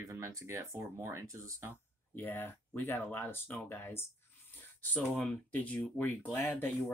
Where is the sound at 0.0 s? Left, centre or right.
Right.